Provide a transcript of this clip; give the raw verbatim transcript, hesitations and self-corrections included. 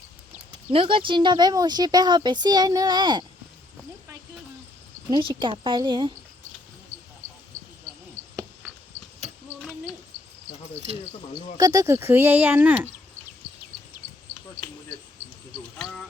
Nữ có chín đâu bé một xí bé họ bé xí ấy nữa lẹ. Nữ chỉ cả bay liền. Có tôi cứ khứ dây yan nè.